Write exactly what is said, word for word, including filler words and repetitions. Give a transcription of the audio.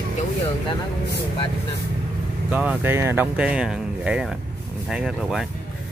Chủ vườn ta nói cũng ba chục năm. Có cái đóng cái rễ này bạn, mình thấy rất là quái.